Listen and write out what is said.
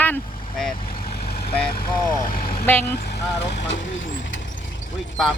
น แปด แปดก็ แบ่ง ถ้ารถมันวิ่ง วิ่งปาก